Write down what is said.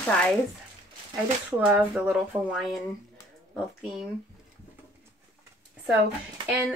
Size. I just love the little Hawaiian little theme. So, and